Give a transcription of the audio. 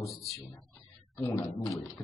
Posizione. 1, 2, 3.